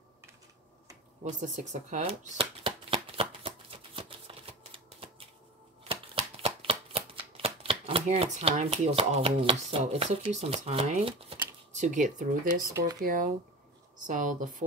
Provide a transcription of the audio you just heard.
What's the Six of Cups? I'm hearing time heals all wounds. So it took you some time to get through this, Scorpio. So the Four.